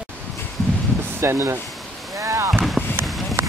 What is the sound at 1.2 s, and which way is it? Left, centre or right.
Speech, right.